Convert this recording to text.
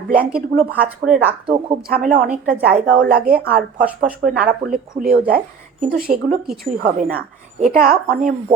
ব্ল্যাঙ্কেটগুলো ভাঁজ করে রাখতেও খুব ঝামেলা, অনেকটা জায়গাও লাগে, আর ফসফস করে নাড়া পড়লে খুলেও যায়, কিন্তু সেগুলো কিছুই হবে না। এটা অনেক।